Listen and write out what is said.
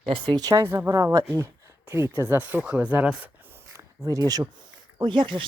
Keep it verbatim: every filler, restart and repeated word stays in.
Я свій чай забрала, і квіти засохли. Зараз виріжу. Ой, як же ж.